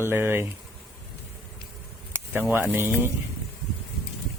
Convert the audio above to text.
เลย จังหวะนี้